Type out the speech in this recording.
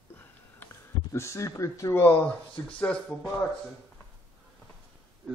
The secret to successful boxing.